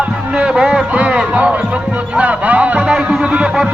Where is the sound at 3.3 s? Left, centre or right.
Centre.